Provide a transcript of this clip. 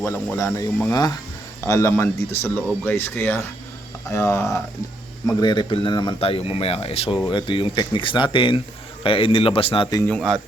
Walang wala na yung mga laman dito sa loob, guys. Kaya magre-refill na naman tayo mamaya, guys. So ito yung techniques natin. Kaya inilabas natin yung